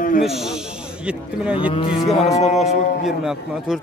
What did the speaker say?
77 million 700 ga mana savdosi bo'lib bermayapti. Mana 4.